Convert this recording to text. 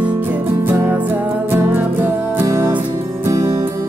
Quebro vaza alabastro.